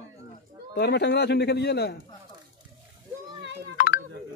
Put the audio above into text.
तोर में टंगरा छुन निकलिए ना।